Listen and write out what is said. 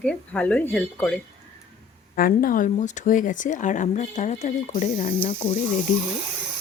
ভালোই হেল্প করে। রান্না অলমোস্ট হয়ে গেছে আর আমরা তাড়াতাড়ি করে রান্না করে রেডি হয়ে।